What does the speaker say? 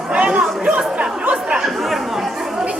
Люстра, люстра! Вірно.